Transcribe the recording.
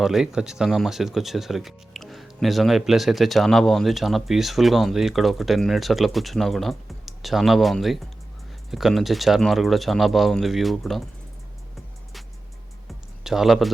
ఖచ్చితంగా మసీద్కి వచ్చేసరికి. నిజంగా ఈ ప్లేస్ అయితే చాలా బాగుంది, చాలా పీస్ఫుల్గా ఉంది. ఇక్కడ ఒక 10 మినిట్స్ అట్లా కూర్చున్నా కూడా చాలా బాగుంది. ఇక్కడ నుంచి చార్మినార్ కూడా చాలా బాగుంది, వ్యూ కూడా చాలా పెద్ద.